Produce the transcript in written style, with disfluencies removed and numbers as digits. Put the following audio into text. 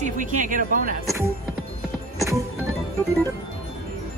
See if we can't get a bonus.